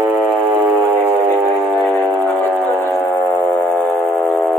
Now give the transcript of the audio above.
এইটো মানে actually battery চেটাৰী নাই, একোৱে নাই।